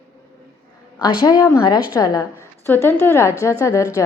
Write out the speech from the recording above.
अशा या महाराष्ट्राला स्वतंत्र राज्याचा दर्जा.